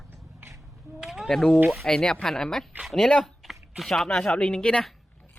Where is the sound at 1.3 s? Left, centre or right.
Centre.